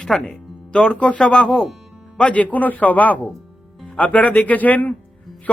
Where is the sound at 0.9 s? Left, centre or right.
Left.